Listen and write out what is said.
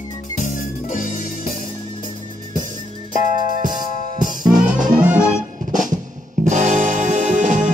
(no speech)